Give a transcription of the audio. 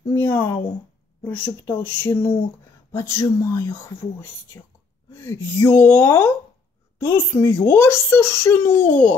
Мяу, прошептал щенок, поджимая хвостик. Я? Ты смеешься, щенок?